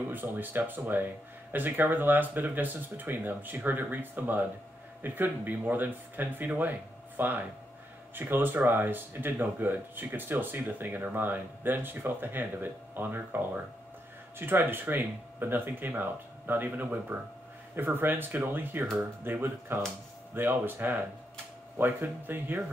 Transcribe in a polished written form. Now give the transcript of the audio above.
It was only steps away. As it covered the last bit of distance between them, she heard it reach the mud. It couldn't be more than 10 feet away. 5. She closed her eyes. It did no good. She could still see the thing in her mind. Then she felt the hand of it on her collar. She tried to scream, but nothing came out, not even a whimper. If her friends could only hear her, they would come. They always had. Why couldn't they hear her?